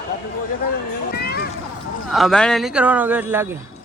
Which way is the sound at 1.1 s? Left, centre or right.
Left.